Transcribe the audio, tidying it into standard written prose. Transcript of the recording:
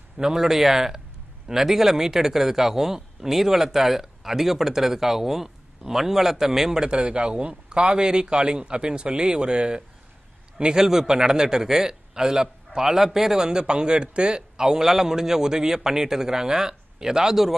நம்மளுடைய நதிகளை மீட்டெடுக்கிறதுக்காகவும் நீர்வளத்தை அதிகப்படுத்துறதுக்காகவும் மண் வளத்தை மேம்படுத்துறதுக்காகவும் காவேரி காலிங் அப்படின்னு சொல்லி ஒரு நிகழ்வு இப்போ நடந்துகிட்டு இருக்கு. அதில் பல பேர் வந்து பங்கெடுத்து அவங்களால முடிஞ்ச உதவியை பண்ணிட்டு இருக்கிறாங்க. ஏதாவது ஒரு